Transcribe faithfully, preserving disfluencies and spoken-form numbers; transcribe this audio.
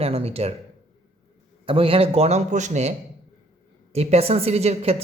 Nanometre. এবং এখানে গ নং প্রশ্নে এই প্যাশন সিরিজের ক্ষেত্রে।